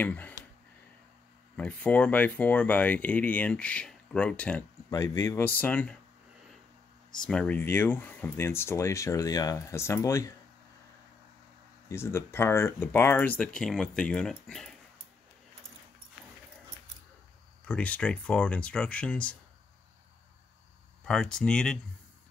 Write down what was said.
My 4x4 by 80 inch grow tent by Vivosun. This is my review of the installation or the assembly. These are the bars that came with the unit. Pretty straightforward instructions. Parts needed.